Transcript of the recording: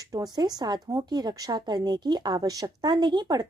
से साधुओं की रक्षा करने की आवश्यकता नहीं पड़ती।